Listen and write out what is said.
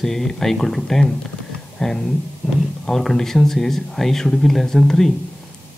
Say I equal to 10, and our condition says I should be less than 3.